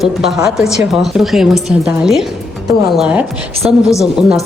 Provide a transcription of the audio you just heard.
Тут багато чого. Рухаємося далі. Туалет, санвузол у нас.